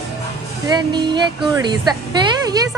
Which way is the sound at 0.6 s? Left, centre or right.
Centre.